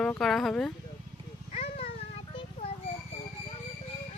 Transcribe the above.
করা হবে।